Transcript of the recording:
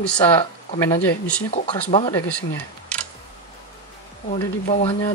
Bisa komen aja ya. Di sini kok keras banget ya casingnya. Oh, ada di bawahnya.